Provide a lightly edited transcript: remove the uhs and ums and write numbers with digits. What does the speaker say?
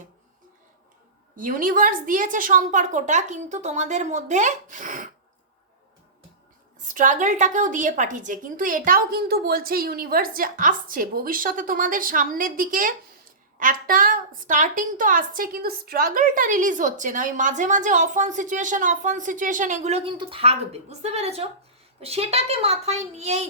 Universe দিয়েছে সম্পর্কটা, কিন্তু তোমাদের মধ্যে স্ট্রাগলটাকেও দিয়ে পাঠিয়েছে। কিন্তু এটাও কিন্তু বলছে ইউনিভার্স যে আসছে ভবিষ্যতে তোমাদের সামনের দিকে একটা স্টার্টিং তো আসছে, কিন্তু স্ট্রাগলটা রিলিজ হচ্ছে না। ওই মাঝে মাঝে off on situation, off on situation এগুলো কিন্তু থাকবে, বুঝতে পেরেছো? তো সেটাকে মাথায় নিয়েই।